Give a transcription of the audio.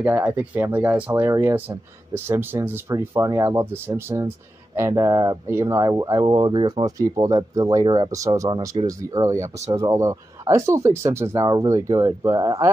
Guy. I think Family Guy is hilarious, and The Simpsons is pretty funny. I love The Simpsons. And even though I will agree with most people that the later episodes aren't as good as the early episodes, although I still think Simpsons now are really good. But